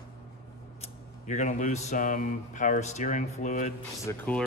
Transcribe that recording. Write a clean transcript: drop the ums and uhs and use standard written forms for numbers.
You're gonna lose some power steering fluid because the cooler.